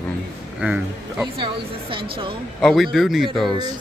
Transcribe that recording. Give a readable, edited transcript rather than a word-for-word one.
And these are always essential. Oh, we do need those.